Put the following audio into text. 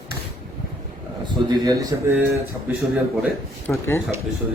Saudi Real হিসাবে 2600 Real পড়ে। 2600।